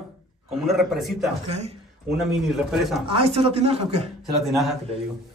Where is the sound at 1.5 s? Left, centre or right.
Centre.